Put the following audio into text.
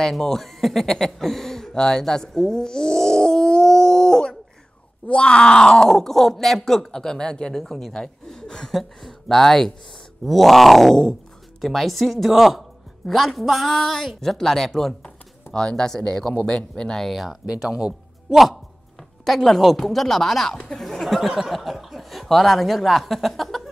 Mô. Rồi chúng ta sẽ wow, cái hộp đẹp cực. Ở cái mấy kia đứng không nhìn thấy. Đây. Wow, cái máy xịn chưa? Gắt vai, rất là đẹp luôn. Rồi chúng ta sẽ để qua một bên. Bên này bên trong hộp. Wow, cách lật hộp cũng rất là bá đạo. Hóa ra là nhấc ra.